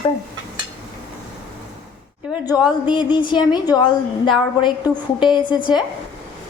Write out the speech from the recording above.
এবার জল দিয়ে দিয়েছি আমি। জল দেওয়ার পরে একটু ফুটে এসেছে।